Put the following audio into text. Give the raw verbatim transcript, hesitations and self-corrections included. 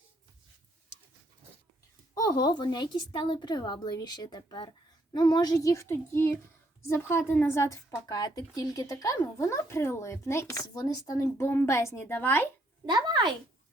Ого, вони якісь стали привабливіші тепер. Ну, може, їх тоді запхати назад в пакетик, тільки такими воно прилипне і вони стануть бомбезні. Давай? Давай!